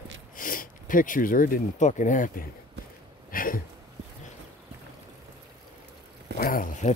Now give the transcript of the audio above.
Pictures or it didn't fucking happen. Wow, that.